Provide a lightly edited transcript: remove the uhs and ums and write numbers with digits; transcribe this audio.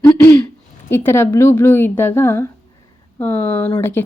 ಈ ಥರ blue blue ಇದ್ದಾಗ ನೋಡೋಕ್ಕೆ.